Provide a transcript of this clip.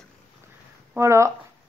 Voilà.